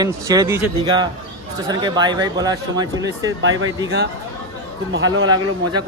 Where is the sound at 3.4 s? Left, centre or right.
Right.